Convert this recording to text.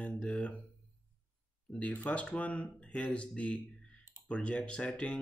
And the first one here is the project setting.